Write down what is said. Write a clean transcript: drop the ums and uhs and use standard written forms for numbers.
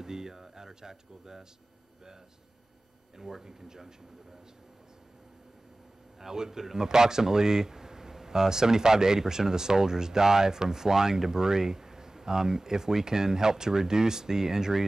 The Adder Tactical vest, and work in conjunction with the vest. And I would put it approximately 75 to 80% of the soldiers die from flying debris. If we can help to reduce the injuries